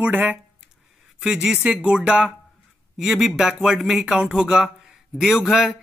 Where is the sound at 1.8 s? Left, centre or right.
Right.